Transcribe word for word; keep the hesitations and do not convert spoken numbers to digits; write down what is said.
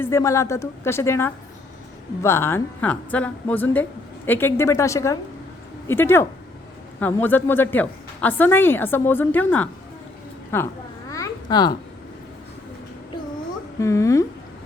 दे मला आता. तू कसे देणार? वन. हां, चला, मोजून दे. एक एक दे बेटा. असे कर, इथे ठेव. हां, मोजत मोजत ठेव. असं नाही, असं मोजून ठेव ना. हां. वन. हां. टू. हम्म.